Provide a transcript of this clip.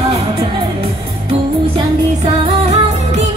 在故乡的山。